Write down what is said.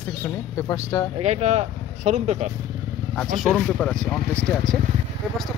থেকে শুনি পেপারসটা। এই গাড়িটা শোরুম পেপার। আচ্ছা, শোরুম পেপার আছে, অন টেস্টে আছে। পেপারস তো।